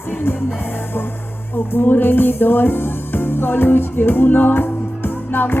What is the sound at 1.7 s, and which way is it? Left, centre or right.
Speech, left.